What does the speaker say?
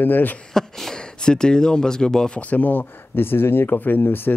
Neige. C'était énorme parce que bah, forcément, des saisonniers qui ont fait une saison.